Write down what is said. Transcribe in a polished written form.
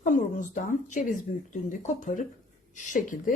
Hamurumuzdan ceviz büyüklüğünde koparıp şu şekilde.